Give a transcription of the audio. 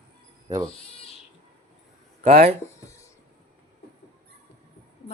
हे बघ काय.